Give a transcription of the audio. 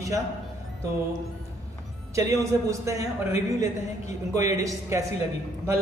तो चलिए उनसे पूछते हैं और रिव्यू लेते हैं कि उनको ये डिश कैसी लगी।